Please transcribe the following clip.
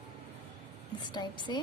इस टाइप से।